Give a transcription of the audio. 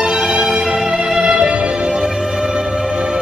(no speech)